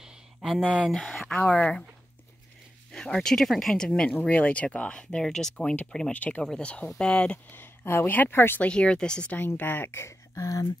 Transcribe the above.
And then our two different kinds of mint really took off. They're just going to pretty much take over this whole bed. We had parsley here. This is dying back.